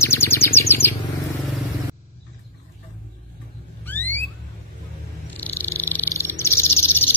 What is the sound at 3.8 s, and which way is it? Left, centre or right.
Vehicle, centre.